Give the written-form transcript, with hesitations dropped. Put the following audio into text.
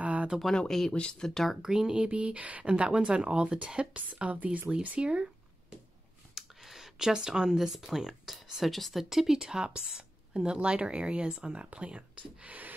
The 108, which is the dark green AB, and that one's on all the tips of these leaves here, just on this plant. So just the tippy tops and the lighter areas on that plant.